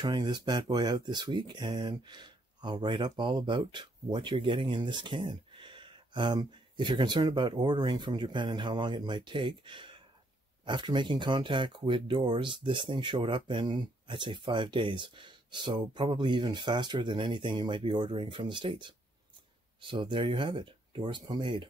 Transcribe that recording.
Trying this bad boy out this week, and I'll write up all about what you're getting in this can. If you're concerned about ordering from Japan and how long it might take, after making contact with Doerz, this thing showed up in, I'd say, 5 days. So probably even faster than anything you might be ordering from the States. So there you have it, Doerz Pomade.